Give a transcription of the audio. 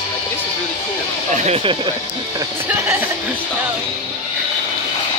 Like, this is really cool. No.